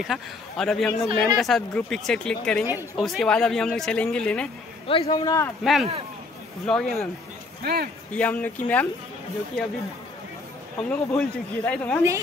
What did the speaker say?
देखा। और अभी हम लोग मैम के साथ group picture click करेंगे और उसके बाद अभी हम लोग चलेंगे लेने। मैम व्लॉग है मैम, ये हम लोग की मैम जो कि अभी हम लोग को भूल चुकी है, तो मैम।